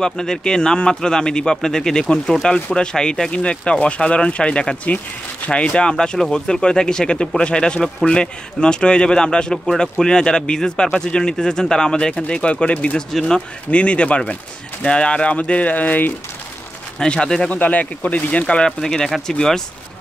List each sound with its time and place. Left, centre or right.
0.0 s speech: centre
9.7 s speech: centre; by 12.9 s left
13.1 s speech: centre
13.7 s speech: left
17.0 s speech: left
17.5 s speech: left
18.7 s speech: centre